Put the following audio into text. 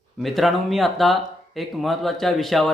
मित्रांनो, मी आता एक महत्त्वाच्या विषयावर.